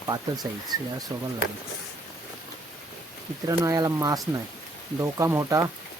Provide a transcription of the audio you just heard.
पातळ साईज, या सोडायला लागेल. मित्रांनो, याला मांस नाही, डोका मोठा.